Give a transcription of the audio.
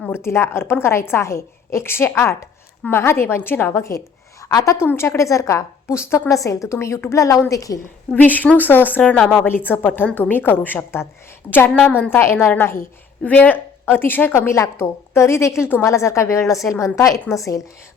मूर्तीला अर्पण करायचं आहे 108 महादेवांची नावं घेत. आता तुमच्याकडे जर का पुस्तक नसेल तर तुम्ही यूट्यूबला लावून देखील विष्णू सहस्रनामावलीचं पठण तुम्ही करू शकतात. ज्यांना म्हणता येणार नाही, वेळ अतिशय कमी लागतो, तरी देखील तुम्हाला जर का वेळ नसेल, म्हणता येत नसेल.